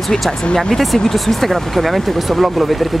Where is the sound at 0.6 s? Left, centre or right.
Centre.